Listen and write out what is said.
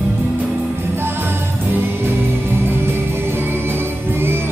And I